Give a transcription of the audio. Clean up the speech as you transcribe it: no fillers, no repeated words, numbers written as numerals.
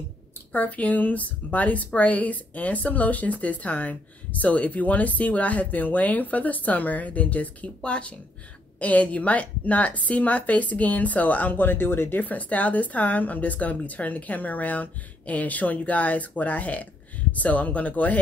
Perfumes, body sprays, and some lotions this time. So if you want to see what I have been wearing for the summer, then just keep watching. And you might not see my face again, so I'm going to do it a different style this time. I'm just going to be turning the camera around and showing you guys what I have. So I'm going to go ahead.